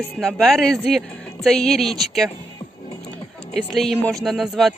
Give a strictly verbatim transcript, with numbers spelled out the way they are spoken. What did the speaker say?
На березі цієї річки, якщо її можна назвати.